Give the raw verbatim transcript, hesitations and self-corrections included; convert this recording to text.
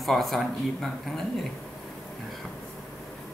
For ซ้อน if บ้างทั้งนั้นเลย นะครับ